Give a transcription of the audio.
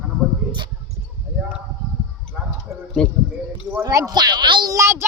కనబట్టి అయ్యా.